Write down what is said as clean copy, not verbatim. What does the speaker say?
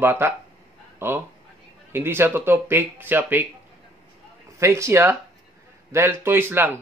Bata. Oh. Hindi siya totoo, fake siya, fake. Fake siya dahil toys lang.